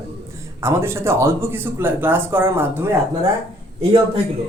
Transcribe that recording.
আমাদের সাথে অল্প কিছু ক্লাস করার মাধ্যমে আপনারা এই অধ্যায়গুলো।